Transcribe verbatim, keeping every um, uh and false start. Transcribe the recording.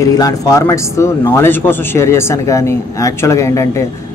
ఇలాంటి formats knowledge కోసం share చేశాను, కానీ యాక్చువల్గా ఏంటంటే.